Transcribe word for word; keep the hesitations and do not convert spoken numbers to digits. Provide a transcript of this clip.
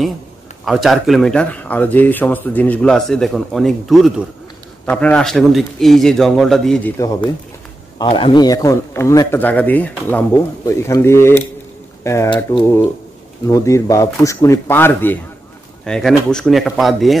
আর চার কিলোমিটার। আর যে সমস্ত জিনিসগুলো আছে দেখুন অনেক দূর দূর। তো আপনারা আসলে কিন্তু এই যে জঙ্গলটা দিয়ে যেতে হবে। আর আমি এখন অন্য একটা জায়গা দিয়ে নামবো। তো এখান দিয়ে একটু নদীর বা পুষ্কুনি পার দিয়ে, হ্যাঁ এখানে পুষ্কুনি একটা পার দিয়ে।